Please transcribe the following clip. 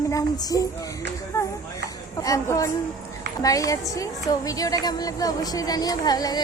নামছি, এখন বাড়ি যাচ্ছি। সো ভিডিওটা কেমন লাগলো অবশ্যই জানিয়ে, ভালো লাগে।